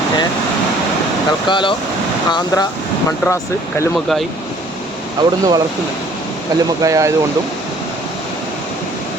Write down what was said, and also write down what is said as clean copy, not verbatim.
തൽക്കാലം ആന്ധ്ര മദ്രാസ് കല്ലുമ്മക്കായ് അവിടുന്ന് വളർത്തുന്ന കല്ലുമ്മക്കായ ആയതുകൊണ്ടും.